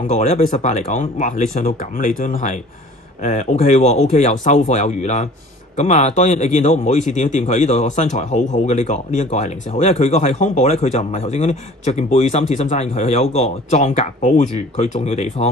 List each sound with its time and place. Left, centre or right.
0.0 s a man's voice: left